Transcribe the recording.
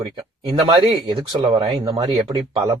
குறிக்கும். இந்த மாதிரி எதுக்கு சொல்ல வரேன், இந்த மாதிரி எப்படி பல